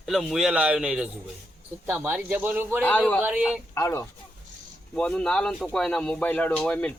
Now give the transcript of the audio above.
એટલે મુએ લાવ્યો નહીં રજુભાઈ. તો તમારી જબાન ઉપર હાલો. હાલો, બોનું ના લો ને તો કોઈ ના મોબાઈલ હડો હોય મેલ.